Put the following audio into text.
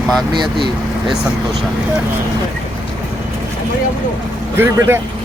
માગણી હતી એ સંતોષાણી. બેટા.